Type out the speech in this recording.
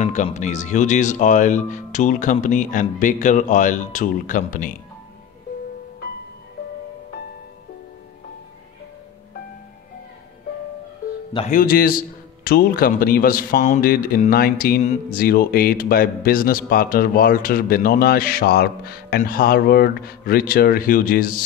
Companies, Hughes Oil Tool Company and Baker Oil Tool Company. The Hughes Tool Company was founded in 1908 by business partner Walter Benona Sharp and Harvard Richard Hughes.